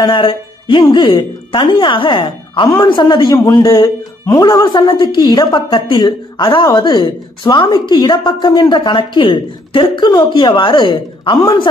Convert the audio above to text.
இங்கு தனியாக அம்மன் சன்னதியும் உண்டு. மூலவர் சன்னதிக்கு இடப்பக்கத்தில், அதாவது சுவாமிக்கு இடப்பக்கம் என்ற கணக்கில் தெற்கு நோக்கியவாறு அம்மன்.